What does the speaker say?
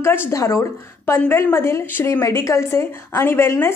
पंकज धारोड, पनवेलमधील श्री मेडिकलचे आणि वेलनेस.